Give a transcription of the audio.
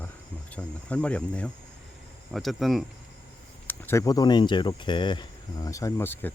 뭐 저는 할 말이 없네요. 어쨌든 저희 포도는 이제 이렇게 샤인머스켓.